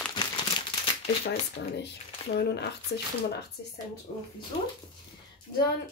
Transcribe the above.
Ich weiß gar nicht. 89, 85 Cent irgendwie so. Dann